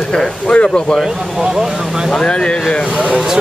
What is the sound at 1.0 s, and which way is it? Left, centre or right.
Speech, centre.